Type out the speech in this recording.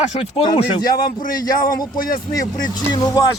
щось порушив. Та не, я вам пояснив причину вашу.